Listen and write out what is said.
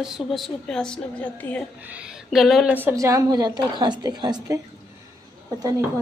सुबह सुबह प्यास लग जाती है, गला वला सब जाम हो जाता है खांसते खांसते, पता नहीं कौन।